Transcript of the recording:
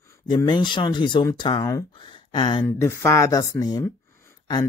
They mentioned his hometown and the father's name. And